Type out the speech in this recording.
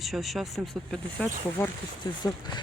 Зараз 750 по вартості з.